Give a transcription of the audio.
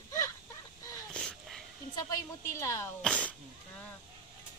Kinsa pa'y mo tilaw? Ah.